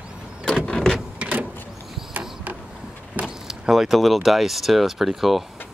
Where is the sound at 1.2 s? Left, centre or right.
Right.